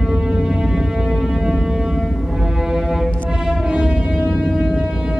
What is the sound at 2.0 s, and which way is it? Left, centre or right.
Music, centre.